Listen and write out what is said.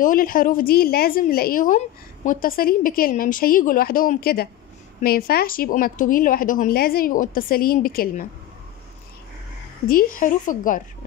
دول الحروف دي لازم نلاقيهم متصلين بكلمة، مش هيجوا لوحدهم كده، ما ينفعش يبقوا مكتوبين لوحدهم، لازم يبقوا متصلين بكلمة. دي حروف الجر.